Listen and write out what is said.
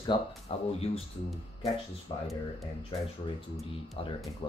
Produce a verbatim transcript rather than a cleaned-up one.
Cup I will use to catch the spider and transfer it to the other enclosure.